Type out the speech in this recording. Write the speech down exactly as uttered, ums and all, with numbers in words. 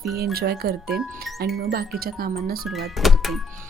Enjoy करते आणि मग बाकीच्या कामांना सुरुवात करते.